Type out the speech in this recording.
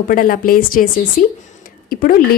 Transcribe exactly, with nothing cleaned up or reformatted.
లోపల అలా ప్లేస్ చేసేసి ఇప్పుడు.